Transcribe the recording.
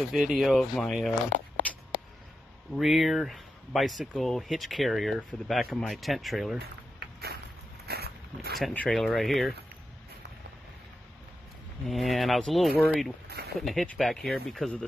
A video of my rear bicycle hitch carrier for the back of my tent trailer. My tent trailer right here. And I was a little worried putting a hitch back here because of the